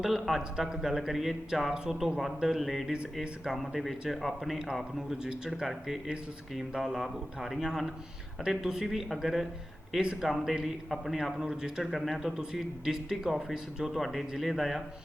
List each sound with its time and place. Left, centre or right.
0.0 s speech: centre
4.9 s speech: centre
10.0 s speech: centre
10.2 s speech: centre
11.9 s speech: centre
14.0 s speech: centre